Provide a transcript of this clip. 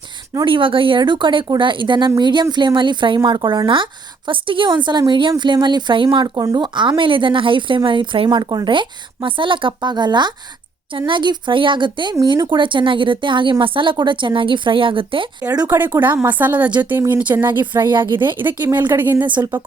ನೋಡಿ, ಇವಾಗ ಎರಡೂ ಕಡೆ ಕೂಡ ಇದನ್ನು ಮೀಡಿಯಮ್ ಫ್ಲೇಮಲ್ಲಿ ಫ್ರೈ ಮಾಡ್ಕೊಳ್ಳೋಣ. ಫಸ್ಟಿಗೆ ಒಂದು ಸಲ ಮೀಡಿಯಮ್ ಫ್ಲೇಮಲ್ಲಿ ಫ್ರೈ ಮಾಡಿಕೊಂಡು ಆಮೇಲೆ ಇದನ್ನು ಹೈ ಫ್ಲೇಮಲ್ಲಿ ಫ್ರೈ ಮಾಡಿಕೊಂಡ್ರೆ ಮಸಾಲ ಕಪ್ಪಾಗಲ್ಲ, ಚೆನ್ನಾಗಿ ಫ್ರೈ ಆಗುತ್ತೆ, ಮೀನು ಕೂಡ ಚೆನ್ನಾಗಿರುತ್ತೆ, ಹಾಗೆ ಮಸಾಲ ಕೂಡ ಚೆನ್ನಾಗಿ ಫ್ರೈ ಆಗುತ್ತೆ. ಎರಡೂ ಕಡೆ ಕೂಡ ಮಸಾಲದ ಜೊತೆ ಮೀನು ಚೆನ್ನಾಗಿ ಫ್ರೈ ಆಗಿದೆ. ಇದಕ್ಕೆ ಮೇಲ್ಗಡೆಗಿಂದ ಸ್ವಲ್ಪ.